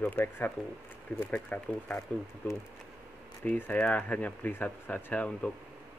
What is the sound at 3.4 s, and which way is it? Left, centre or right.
A man's voice, centre.